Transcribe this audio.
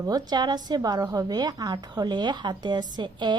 4 আছে 12 হবে, 8 হলে হাতে আছে 1।